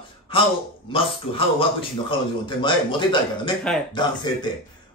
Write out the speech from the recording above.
反マスク、反ワクチンの彼女の手前、モテたいからね、男性って。